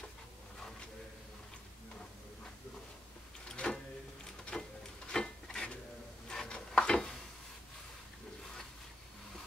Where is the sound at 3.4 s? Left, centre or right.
Centre.